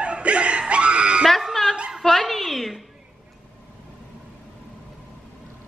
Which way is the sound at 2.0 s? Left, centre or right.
Centre.